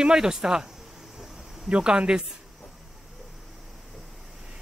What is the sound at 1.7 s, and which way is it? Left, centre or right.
Speech, right.